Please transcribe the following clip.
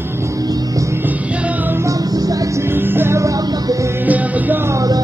In a monster statues, there are nothing in the garden.